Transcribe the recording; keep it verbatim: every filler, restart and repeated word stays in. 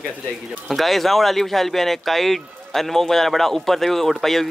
कैसे जाएगी? गाइस वहाँ उड़ा ली विशाल भैया ने काइट, अनमोल को जाना पड़ा ऊपर तभी उड़ पाई होगी।